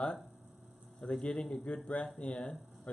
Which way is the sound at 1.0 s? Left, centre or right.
Left.